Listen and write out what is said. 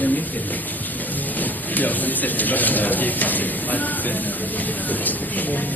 เดี๋ยววันนี้เสร็จก็จะที่ว่าเกิด